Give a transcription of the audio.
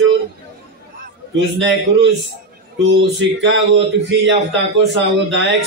Τους νεκρούς του Σικάγο του 1886.